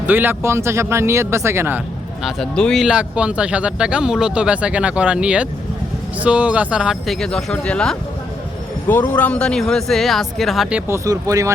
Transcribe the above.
2,50,000 আপনার নিয়ত বেচা কেনার। আচ্ছা, 2,50,000 টাকা মূলত বেচা কেনা করার নিয়ত। চৌগাছার হাট থেকে যশোর জেলা। গরুর আমদানি হয়েছে আজকের হাটে প্রচুর পরিমাণে।